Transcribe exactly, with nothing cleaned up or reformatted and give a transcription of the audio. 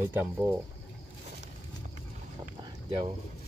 จัมโบ้ ครับเดี๋ยว